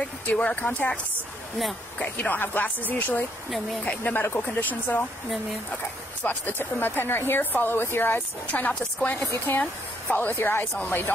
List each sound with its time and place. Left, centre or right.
0.4 s speech: left
2.0 s speech: left
3.4 s speech: centre
3.8 s speech: left
4.1 s speech: left
6.2 s speech: left
10.3 s speech: left